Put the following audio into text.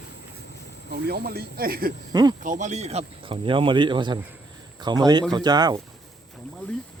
ข้าวเหนียวมะลิเอ้ย ข้าวมะลิครับ ข้าวเหนียวมะลิว่าซั่น ข้าวมะลิ ข้าวเจ้า ข้าวมะลิ